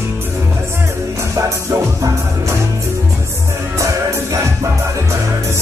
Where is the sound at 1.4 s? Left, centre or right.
Right.